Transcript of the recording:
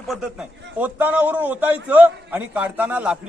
पद्धत नाही. ओतताना वरून ओतायचं आणि काढताना लाकडी.